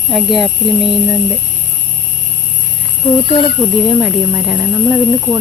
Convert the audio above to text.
ആ ഗ്യാപ്പിൽ മേയുന്നുണ്ട്. പോത്തുകൾ പൊതുവെ മടിയന്മാരാണ്. നമ്മളതിന്റെ കൂടെ.